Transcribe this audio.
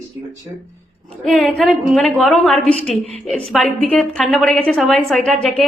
হচ্ছে। এখানে মানে গরম আর বৃষ্টি, বাড়ির দিকে ঠান্ডা পড়ে গেছে, সবাই সোয়েটার জ্যাকেট।